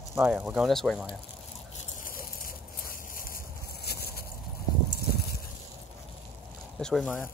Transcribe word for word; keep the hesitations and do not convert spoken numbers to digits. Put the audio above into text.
Maya, we're going this way, Maya. This way, Maya.